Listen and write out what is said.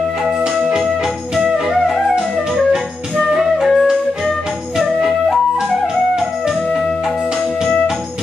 (no speech)